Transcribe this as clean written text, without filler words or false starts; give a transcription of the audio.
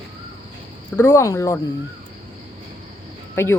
ร่วงหล่น ไปอยู่